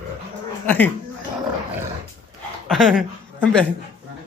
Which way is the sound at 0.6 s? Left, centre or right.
Centre.